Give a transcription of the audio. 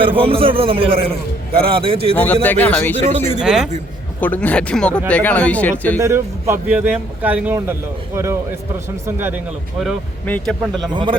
Performance ആയിട്ടാണ് നമ്മൾ പറയുന്നത്. കാരണം അദ്ദേഹം ചെയ്തിരിക്കുന്ന മുഖത്തേക്കാണോ വീശിയടിച്ചത്? വേഷത്തിനോട് നീതി പുലർത്തി. കൊടുങ്കാറ്റ് മുഖത്തേക്കാണോ വീശിയടിച്ചത്? മുഖത്തിന്റെ ഒരു ഭവ്യതയും കാര്യങ്ങളും ഉണ്ടല്ലോ, ഓരോ എക്സ്പ്രഷൻസും കാര്യങ്ങളും ഓരോ മേക്കപ്പ് ഉണ്ടല്ലോ.